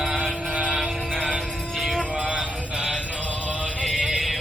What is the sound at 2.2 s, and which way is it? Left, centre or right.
Music, right.